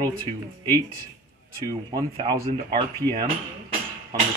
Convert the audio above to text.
To 8 to 1,000 RPM on the